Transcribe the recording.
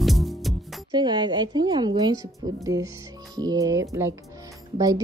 So guys, I think I'm going to put this here, like by